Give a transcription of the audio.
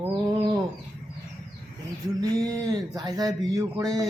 ও, এই জন্যে যায় যায় বিয়ে করে।